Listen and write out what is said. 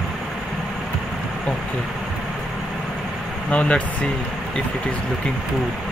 Okay, now let's see if it is looking cool.